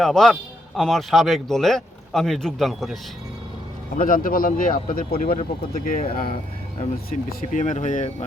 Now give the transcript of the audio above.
আবার আমার সাবেক দলে আমি যোগদান করেছি। আমরা জানতে পারলাম যে আপনাদের পরিবারের পক্ষ থেকে সিপিএমের হয়ে।